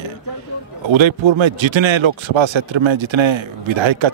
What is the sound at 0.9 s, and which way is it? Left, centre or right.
Speech, right.